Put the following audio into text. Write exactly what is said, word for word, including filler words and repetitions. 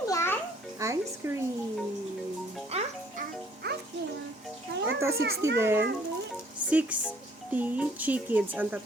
Yan? Ice cream. Ah, ah, ah, Ito, sixty din. sixty Chikkids ang.